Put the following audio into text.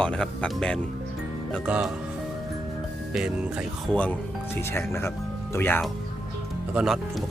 นะครับปากแบน แล้วก็ เป็นไขควงสี่แฉกนะครับ ตัวยาว แล้วก็น็อตอุป